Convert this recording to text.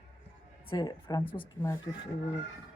Це французький, у мене тут.